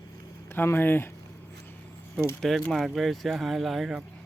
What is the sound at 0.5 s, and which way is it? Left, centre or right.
Speech, left.